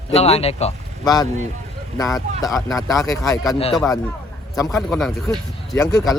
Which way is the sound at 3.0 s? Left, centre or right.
Centre.